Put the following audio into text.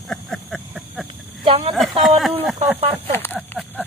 Jangan tertawa dulu kau, Parto.